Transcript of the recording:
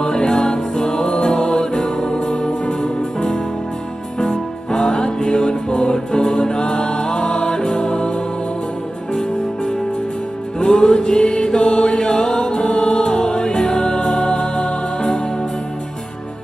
हात दिवन परतून हाडूं तुजी दया.